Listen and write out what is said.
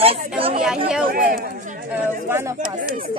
And we are here with one of our sisters.